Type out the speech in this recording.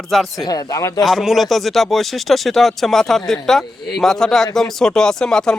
Jersey. হ্যাঁ, আমার আর মূলত যেটা বৈশিষ্ট্য সেটা হচ্ছে মাথার দিকটা, মাথাটা একদম ছোট আছে, মাথার।